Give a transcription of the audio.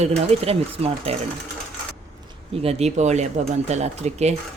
ನಾವು ಈ ಥರ ಮಿಕ್ಸ್ ಮಾಡ್ತಾ ಇರೋಣ. ಈಗ ದೀಪಾವಳಿ ಹಬ್ಬ ಬಂತಲ್ಲ, ಹತ್ರಕ್ಕೆ.